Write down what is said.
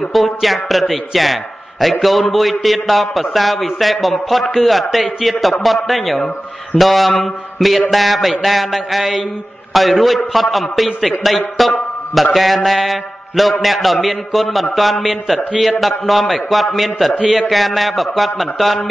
ពោះចាស់ព្រឹទ្ធាចារ្យ។ ហើយកូនមួយទៀតដ៏ប្រសើរវិសេសបំផុត គឺអតិជាតិបុត្រណាញោម នាំមេដាបិតានឹងឯងឲ្យរួចផុតអំពីសេចក្តីទុក្ខ។ បើកាលណាលោកអ្នកដ៏មានគុណមិនទាន់មានសទ្ធា ដឹកនាំឲ្យគាត់មានសទ្ធា កាលណាបើគាត់មិនទាន់